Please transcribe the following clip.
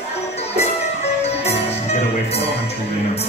Get away from the country, you know.